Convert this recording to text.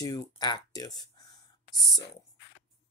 do active. So.